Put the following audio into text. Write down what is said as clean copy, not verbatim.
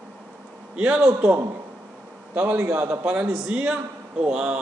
Yellow tongue estava ligado à paralisia ou à